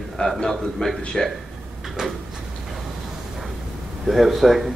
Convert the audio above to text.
Melton to make the check. So, Do you have a second?